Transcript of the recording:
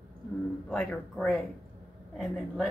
Lighter gray, and then